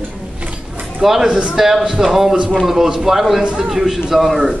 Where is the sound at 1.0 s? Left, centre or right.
Centre.